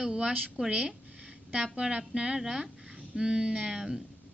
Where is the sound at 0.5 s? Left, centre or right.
Right.